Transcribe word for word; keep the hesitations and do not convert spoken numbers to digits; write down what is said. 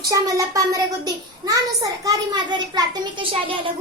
ಮಲ್ಲಪ್ಪ ಮರಗುದ್ದಿ. ನಾನು ಸರ್ಕಾರಿ ಮಾದರಿ ಪ್ರಾಥಮಿಕ ಶಾಲೆ.